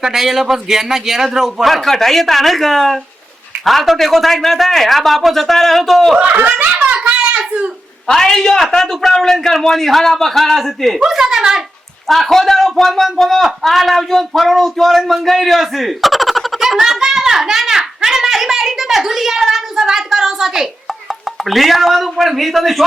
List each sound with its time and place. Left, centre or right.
0.0 s a man's voice: centre
1.6 s a man's voice: centre
6.3 s a child's voice: right
6.7 s a sound: right
8.1 s a man's voice: centre
11.1 s a sound: centre
12.0 s a man's voice: centre
21.4 s a man's voice: centre